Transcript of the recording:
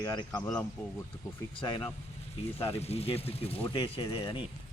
గారి కమలం పువ్వు గుర్తుకు ఫిక్స్ అయినాం. ఈసారి బీజేపీకి ఓటేసేదే అని.